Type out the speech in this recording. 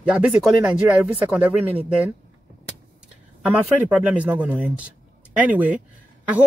You are busy calling Nigeria every second, every minute. Then I'm afraid the problem is not going to end. Anyway, I hope.